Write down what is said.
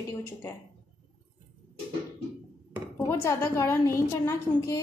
Ready हो चुका है। बहुत ज़्यादा गाढ़ा नहीं करना क्योंकि।